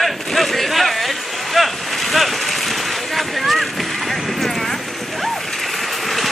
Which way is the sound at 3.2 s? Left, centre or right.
Centre.